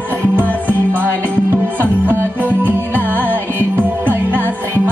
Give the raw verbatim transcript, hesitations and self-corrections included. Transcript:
शिवले शङ्ख ध्वनिलाई कैलाशैमा।